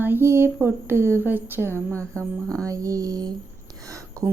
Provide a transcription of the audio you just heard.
பொட்டு வச்ச மகமாயி.